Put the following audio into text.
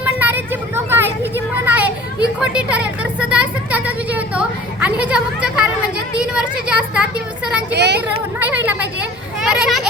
म्हणणारे जे लोक आहेत, ही जी म्हण आहे ही खोटी ठरेल. तर सदा सत्याचाच विजय होतो. आणि ह्याच्या मुख्य कारण म्हणजे 3 वर्ष जे असतात ती सरांची बदली नाही व्हायला पाहिजे. पर्याय.